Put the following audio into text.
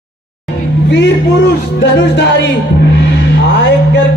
वीर पुरुष धनुषधारी आए कर।